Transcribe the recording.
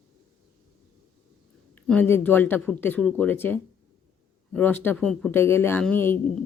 আমাদের জলটা ফুটতে শুরু করেছে। রসটা ফুটে গেলে আমি এই